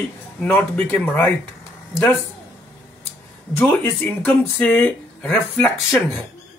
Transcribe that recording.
Not became right. Thus जो इस income से रिफ्लेक्शन है।